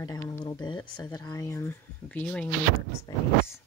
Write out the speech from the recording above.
Down a little bit so that I am viewing the workspace.